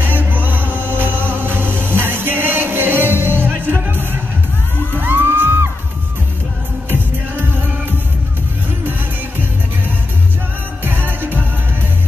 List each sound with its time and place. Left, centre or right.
0.0 s music: right
6.9 s music: right
10.8 s music: right